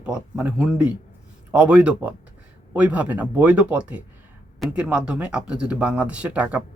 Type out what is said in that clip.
পথ মানে হুন্ডি, অবৈধ পথ, ওইভাবে না, বৈধ পথে ব্যাংকের মাধ্যমে আপনি যদি বাংলাদেশে টাকা